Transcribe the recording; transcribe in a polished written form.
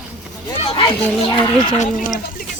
जलवा रे जलवा.